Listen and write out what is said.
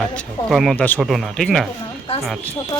আচ্ছা, কর্মটা ছোট না, ঠিক না? ছোট না, কাজ। আচ্ছা। ছোট।